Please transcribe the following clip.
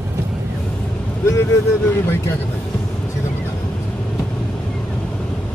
दे दे दे दे भाई क्या करना है, सीधा बता।